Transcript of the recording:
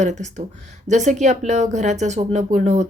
करत असतो. जसं की आपलं घराचं स्वप्न पूर्ण होत.